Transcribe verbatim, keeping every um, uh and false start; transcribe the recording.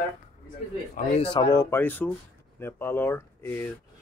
আমি চাব পাৰিছোঁ নেপালৰ এই।